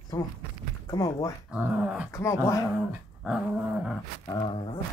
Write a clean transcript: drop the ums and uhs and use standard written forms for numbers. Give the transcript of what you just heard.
Come on. Come on, boy. Come on, boy.